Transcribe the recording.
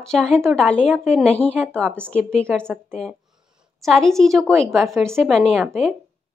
चाहें तो डालें या फिर नहीं है तो आप स्किप भी कर सकते हैं। सारी चीज़ों को एक बार फिर से मैंने यहाँ पे।